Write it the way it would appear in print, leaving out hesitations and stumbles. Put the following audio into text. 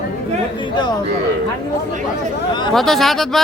কত সাদাত ভাই?